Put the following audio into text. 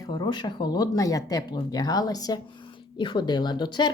Хороша, холодна, я тепло вдягалася і ходила до церкви.